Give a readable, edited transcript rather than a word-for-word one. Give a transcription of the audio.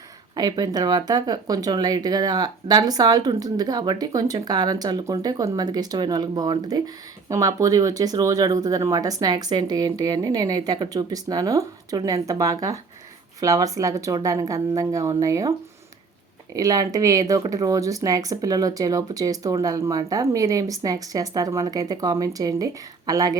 అయిపోయిన తర్వాత కొంచెం లైట్గా దాంట్లో సాల్ట్ ఉంటుంది కాబట్టి కొంచెం కారం చల్లుకుంటే కొంతమందికి ఇష్టమైన వాళ్ళకి బాగుంటుంది. ఇంకా మా పూరి వచ్చేసి రోజు అడుగుతుంది అనమాట, స్నాక్స్ ఏంటి ఏంటి అని. నేనైతే అక్కడ చూపిస్తున్నాను చూడండి ఎంత బాగా ఫ్లవర్స్ లాగా చూడడానికి అందంగా ఉన్నాయో. ఇలాంటివి ఏదో ఒకటి రోజు స్నాక్స్ పిల్లలు వచ్చేలోపు చేస్తూ ఉండాలన్నమాట. మీరేమి స్నాక్స్ చేస్తారు మనకైతే కామెంట్ చేయండి. అలాగే.